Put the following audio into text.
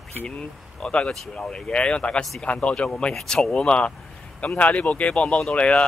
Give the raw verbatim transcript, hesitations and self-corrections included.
片，我都係個潮流嚟嘅，因為大家時間多咗，冇乜嘢做啊嘛。咁睇下呢部機幫唔幫到你啦。